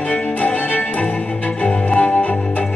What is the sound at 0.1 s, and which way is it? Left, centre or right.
Violin, left.